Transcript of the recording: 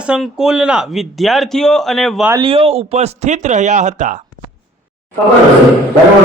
સંકુલના વિદ્યાર્થીઓ અને વાલીઓ ઉપસ્થિત રહ્યા હતા. ખબર હશે, બરાબર.